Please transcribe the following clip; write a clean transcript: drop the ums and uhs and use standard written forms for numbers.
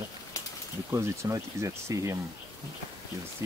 Because it's not easy to see him. You see.